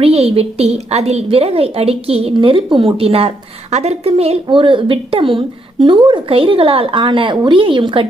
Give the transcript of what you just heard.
குழியை வெட்டி அதில் விறகை அடுக்கி நெருப்பு மூட்டினார். அதற்கு மேல் ஒரு விட்டமும் 100 கயிறுகளால் ஆன உரியையும் கட்டி.